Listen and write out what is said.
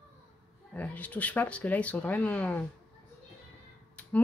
Voilà, je touche pas parce que là, ils sont vraiment.